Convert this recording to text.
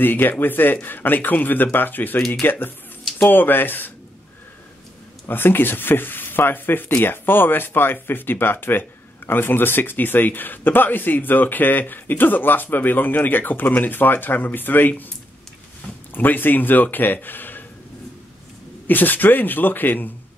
That you get with it, and it comes with the battery, so you get the 4S, I think it's a 550, yeah, 4S 550 battery, and this one's a 60C. The battery seems okay. It doesn't last very long. You only get a couple of minutes flight time, maybe 3, but it seems okay. It's a strange looking